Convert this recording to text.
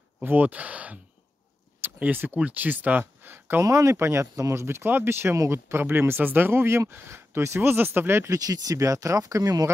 Вот. Если культ чисто калманы, понятно, может быть кладбище, могут проблемы со здоровьем. То есть его заставляют лечить себя травками,